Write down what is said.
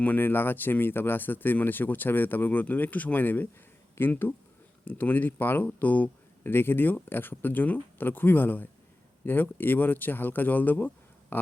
মানে লাগাচ্ছি আমি, তারপরে আস্তে আস্তে মানে শেকড় ছাড়বে, তারপর গ্রোথ নেবে, একটু সময় নেবে। কিন্তু তোমরা যদি পারো তো রেখে দিও এক সপ্তাহের জন্য, তাহলে খুবই ভালো হয়। যাই হোক, এবার হচ্ছে হালকা জল দেবো।